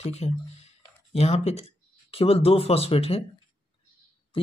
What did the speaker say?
ठीक है, यहाँ पे केवल दो फॉस्फेट है। तो।